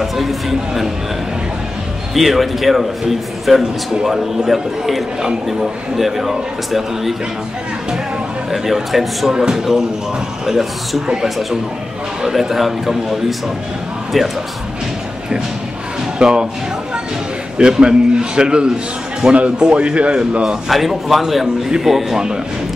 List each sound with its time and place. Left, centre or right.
0.0 s a man's voice: centre
2.1 s a man's voice: centre
3.9 s a man's voice: centre
8.5 s a man's voice: centre
9.3 s a man's voice: centre
10.4 s a man's voice: centre
12.2 s a man's voice: centre
14.1 s a man's voice: centre
16.2 s a man's voice: centre
17.6 s a man's voice: centre
20.4 s a man's voice: centre
21.6 s a man's voice: centre